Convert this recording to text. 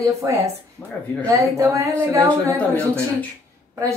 Foi essa. Maravilha, então é legal, né, pra gente.